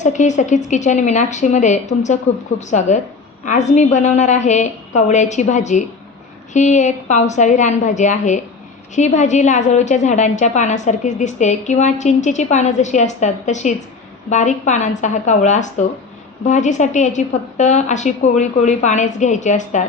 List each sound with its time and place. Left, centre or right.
0.0 s a woman's voice: left